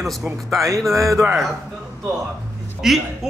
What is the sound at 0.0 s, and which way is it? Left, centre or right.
Speech, centre.